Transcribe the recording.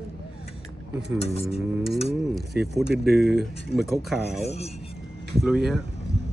อื้อหือซีฟู้ดดือๆหมึกขาวๆลุยฮะ